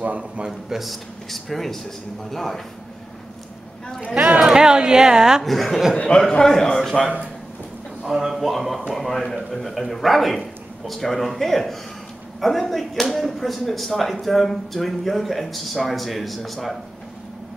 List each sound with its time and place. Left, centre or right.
0.0 s a man's voice: right
0.5 s a man's voice: centre
4.4 s speech: centre
5.4 s speech: centre
5.9 s a man's voice: centre
8.0 s speech: centre